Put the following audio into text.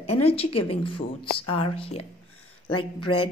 Energy-giving foods are here, like bread.